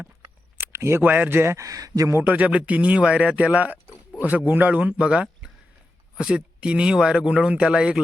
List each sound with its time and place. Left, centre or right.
0.5 s a sound: right
1.0 s speech: right
1.5 s speech: right
2.2 s speech: right